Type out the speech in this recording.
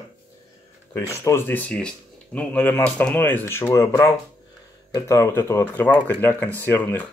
То есть, что здесь есть? Ну, наверное, основное, из-за чего я брал, это вот эта вот открывалка для консервных.